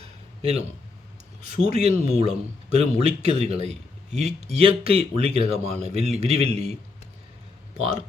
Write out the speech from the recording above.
மேலும் சூரியன் மூலம் பெறும் ஒளிக்கதிர்களை இயற்கை ஒளி கிரகமான விடிவெள்ளி பார்க்கும்.